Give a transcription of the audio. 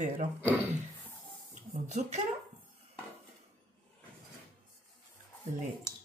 Vero. Lo zucchero, le